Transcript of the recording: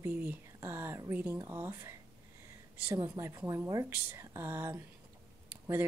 Be reading off some of my poem works, whether